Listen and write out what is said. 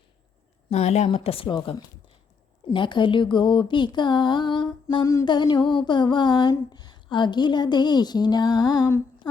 നാലാമത്തെ ശ്ലോകം. ന ഖലു ഗോപികാ നന്ദനോ ഭവാൻ അഖിലദേഹിനാം.